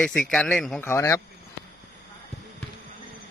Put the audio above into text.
สิกการเล่นของเขานะครับ